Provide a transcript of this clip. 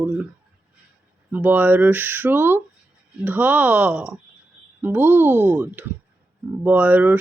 বয়রস্যু ধ, বুধ। বয়রস্যু।